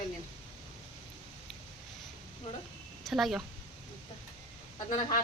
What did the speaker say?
ನೀನು ನೋಡು. ಚಲಾಗ್ಯಾವ. ಅದು ನನಗೆ.